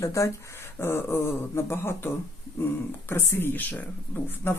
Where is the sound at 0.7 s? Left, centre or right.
Left.